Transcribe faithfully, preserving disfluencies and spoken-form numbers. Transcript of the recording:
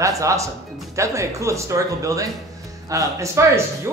That's awesome. Definitely a cool historical building. Um, as far as your